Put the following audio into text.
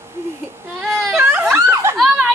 Oh my